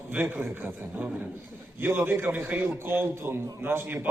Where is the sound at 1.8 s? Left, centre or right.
Right.